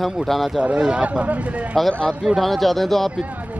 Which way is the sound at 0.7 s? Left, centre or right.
Right.